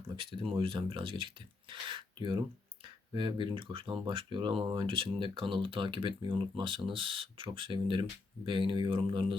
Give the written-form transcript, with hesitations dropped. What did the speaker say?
Yapmak istedim. O yüzden biraz gecikti diyorum. Ve birinci koşudan başlıyorum ama öncesinde kanalı takip etmeyi unutmazsanız çok sevinirim. Beğeni ve yorumlarınız.